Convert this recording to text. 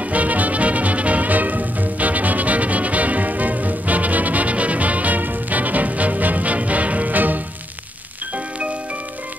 (no speech)